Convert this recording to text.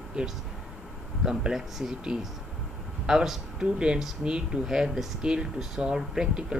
its complexities. Our students need to have the skill to solve practical